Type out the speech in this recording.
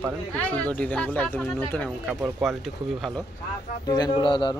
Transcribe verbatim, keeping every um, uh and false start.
পারেন। খুব সুন্দর ডিজাইনগুলো একদমই নতুন এবং কাপড় কোয়ালিটি খুবই ভালো, ডিজাইনগুলো দারুণ।